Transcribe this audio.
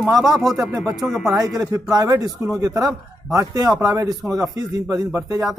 माँ बाप होते अपने बच्चों की पढ़ाई के लिए फिर प्राइवेट स्कूलों की तरफ भागते हैं और प्राइवेट स्कूलों का फीस दिन पर दिन बढ़ते जाता है।